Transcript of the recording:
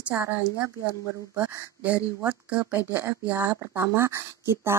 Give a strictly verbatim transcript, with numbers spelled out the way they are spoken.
Caranya biar merubah dari Word ke P D F ya. Pertama kita